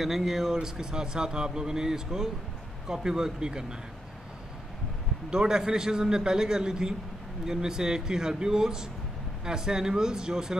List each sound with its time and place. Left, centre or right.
0.0 s a man's voice: centre
5.3 s a man's voice: centre